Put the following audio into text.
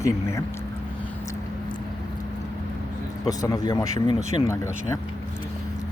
Film, nie? Postanowiłem 8 minut film nagrać, nie?